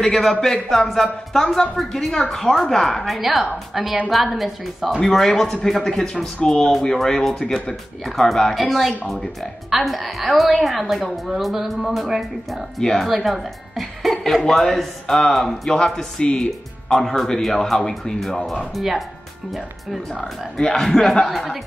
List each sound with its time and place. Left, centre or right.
0.0 s a woman's voice: centre
5.1 s speech: centre
6.4 s speech: centre
6.7 s a woman's voice: centre
14.5 s a woman's voice: centre
15.7 s speech: centre
18.6 s a woman's voice: centre
20.7 s a woman's voice: centre